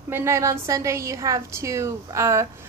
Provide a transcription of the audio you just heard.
Midnight on Sunday, you have to